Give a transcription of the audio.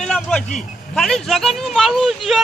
રોજી ખાલી જગનનું માલું.